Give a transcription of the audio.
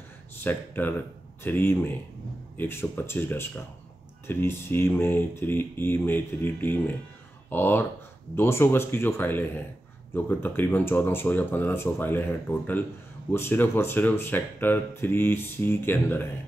Sector 3 में 125 गज़ का, 3C में, 3E में, 3D में, और 200 गज़ की जो फाइलें हैं, जो कि तकरीबन 1400 या 1500 फाइलें हैं टोटल, वो सिर्फ़ और सिर्फ सेक्टर 3C के अंदर हैं।